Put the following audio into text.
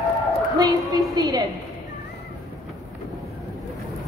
Please be seated.